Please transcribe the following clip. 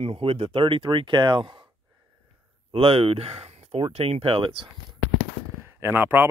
With the 33 cal load, 14 pellets, and I probably